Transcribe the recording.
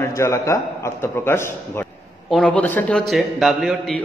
বাণিজ্য এলাকা আত্মপ্রকাশ ঘটে। অন্য প্রতিষ্ঠানটি হচ্ছে WTO।